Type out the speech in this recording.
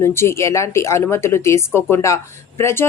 నుంచి ఎలాంటి అనుమతులు తీసుకోకుండా ప్రజా